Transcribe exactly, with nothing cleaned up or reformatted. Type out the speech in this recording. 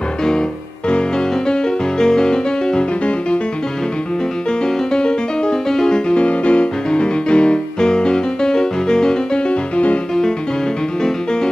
(no speech)